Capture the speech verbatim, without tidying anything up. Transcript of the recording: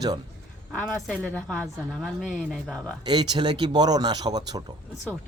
জন? আমার ছেলেরা পাঁচজন, আমার মেয়ে নাই বাবা। এই ছেলে কি বড় না সবার ছোট? ছোট।